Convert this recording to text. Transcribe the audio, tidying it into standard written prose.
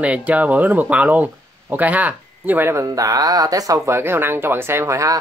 Này chơi vẫn nó mượt mà luôn. Ok ha. Như vậy là mình đã test xong về cái hiệu năng cho bạn xem rồi ha.